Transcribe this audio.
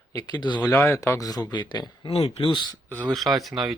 Який дозволяє так зробити. Ну і плюс залишається навіть.